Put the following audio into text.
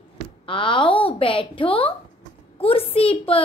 आओ बैठो कुर्सी पर।